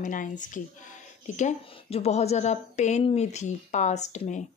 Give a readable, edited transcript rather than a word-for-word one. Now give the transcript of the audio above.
फेमिनाइंस की, ठीक है, जो बहुत ज़्यादा पेन में थी पास्ट में।